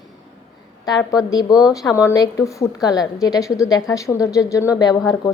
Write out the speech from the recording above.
তারপর দিব সামান্য একটু ফুড কালার, যেটা শুধু দেখার সৌন্দর্যের জন্য ব্যবহার করছি।